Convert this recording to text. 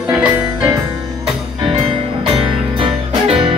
(no speech)